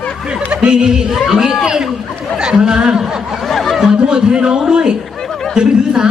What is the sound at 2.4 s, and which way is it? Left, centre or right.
Speech, centre.